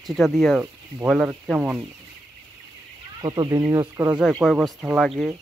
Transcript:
চিটা দিয়ে ব্রয়লার কেমন, কতদিন ইউজ করা যায়, কয় বস্তা লাগে।